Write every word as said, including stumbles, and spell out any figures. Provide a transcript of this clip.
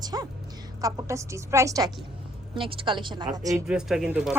হ্যাঁ, কাপড়টা স্টিচ, প্রাইসটা কি? নেক্সট কালেকশন দেখাচ্ছি। আর এই ড্রেসটা কিন্তু।